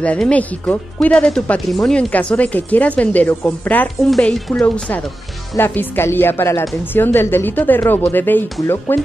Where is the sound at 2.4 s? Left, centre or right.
Left.